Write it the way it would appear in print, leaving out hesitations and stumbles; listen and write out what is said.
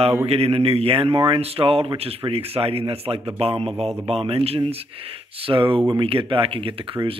We're getting a new Yanmar installed, which is pretty exciting. That's like the bomb of all the bomb engines. So when we get back and get the cruise